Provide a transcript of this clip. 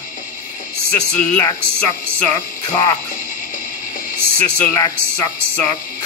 Sisolak sucks a cock. Sisolak sucks a